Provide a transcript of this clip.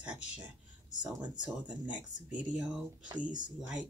Protection. So until the next video, please like,